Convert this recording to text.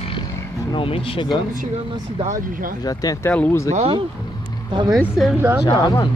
Finalmente chegando. Estamos chegando na cidade já. Já tem até luz aqui. Mano, tá amanhecendo já, viado. Já, mano.